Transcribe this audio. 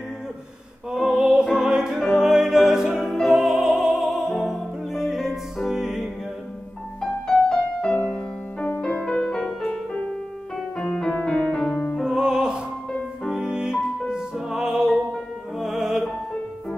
Auch ein kleines Loblied singen. Ach, wie sauber.